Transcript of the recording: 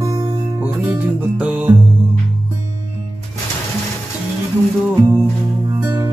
우리 지금부터 지금도.